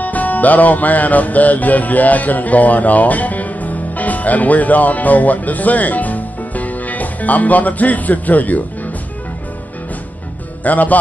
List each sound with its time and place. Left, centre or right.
0.0 s music: left
10.6 s speech: left